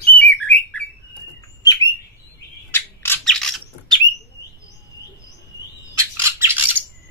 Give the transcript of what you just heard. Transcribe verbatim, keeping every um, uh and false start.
(no speech)